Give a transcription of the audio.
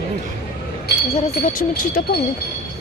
Zaraz zobaczymy, czyj to pomnik.